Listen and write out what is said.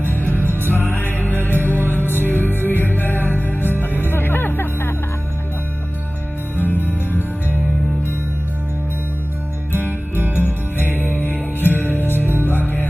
Tie another one to your back. Hey, kids, rock.